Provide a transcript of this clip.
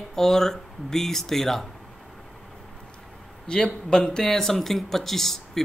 और 20 13, ये बनते हैं समथिंग 25।